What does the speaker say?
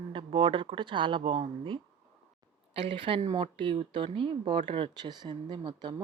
And border కూడా చాలా బాగుంది. ఎలిఫెంట్ మోటివ్తోని బార్డర్ వచ్చేసింది మొత్తము.